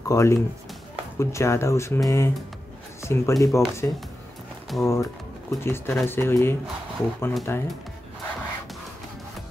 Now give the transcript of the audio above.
Calling. कुछ ज़्यादा उसमें सिंपल ही बॉक्स है और कुछ इस तरह से ये ओपन होता है।